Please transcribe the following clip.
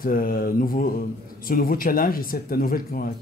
Ce nouveau challenge et cette nouvelle.